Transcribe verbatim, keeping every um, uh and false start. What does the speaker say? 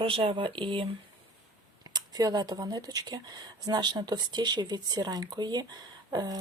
Рожева і фіолетова ниточки значно товстіші від сіренької.